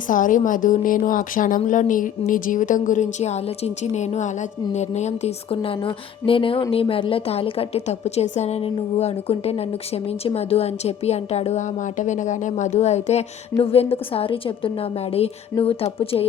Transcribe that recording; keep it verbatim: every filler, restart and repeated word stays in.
Sorry Madhu, నేను ఆ క్షణంలో నీ నీ జీవితం గురించి ఆలోచించి నేను అలా నిర్ణయం తీసుకున్నాను. నేను నీ మెడలో తాళి కట్టి తప్పు చేశానని నువ్వు అనుకుంటే నన్ను క్షమించి మధు అని చెప్పి అంటాడు. ఆ మాట వినగానే మధు అయితే నువ్వెందుకు సారీ చెప్తున్నావు మ్యాడీ, నువ్వు తప్పు చేయ.